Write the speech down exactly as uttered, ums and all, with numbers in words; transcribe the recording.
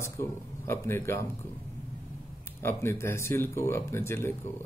को, अपने गांव को, अपनी तहसील को, अपने जिले को।